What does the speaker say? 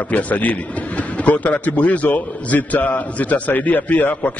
Kuyasajili. Kwa taratibu hizo zitasaidia pia kwa.